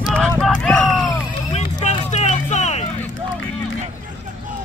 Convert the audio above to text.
Wing's gotta stay outside.